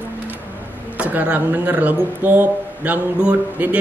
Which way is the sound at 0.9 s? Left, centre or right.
Centre.